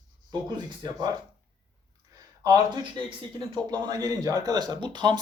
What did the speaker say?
9x yapar. Artı 3 ile eksi 2'nin toplamına gelince arkadaşlar bu tam